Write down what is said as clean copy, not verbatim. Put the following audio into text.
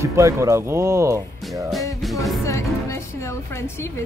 기뻐할 거라고. Yeah. Because international friendship.